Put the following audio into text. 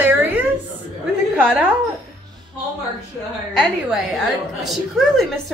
Hilarious with the cutout. Hallmark should hire. Anyway, she clearly missed